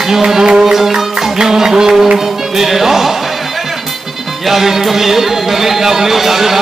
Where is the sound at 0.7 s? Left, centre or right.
Centre.